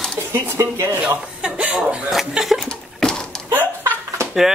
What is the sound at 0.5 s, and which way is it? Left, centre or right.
Speech, right.